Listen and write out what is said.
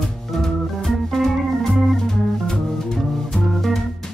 (no speech)